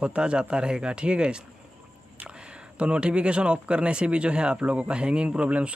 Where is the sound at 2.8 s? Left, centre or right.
Right.